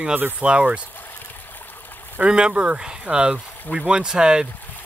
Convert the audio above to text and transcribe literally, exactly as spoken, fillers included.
Other flowers. I remember uh, we once had